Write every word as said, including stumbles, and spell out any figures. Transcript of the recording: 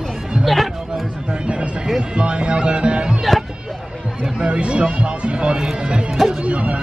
So those elbows are very devastating. Flying elbow there. They're very strong parts of the body and they can damage your opponent.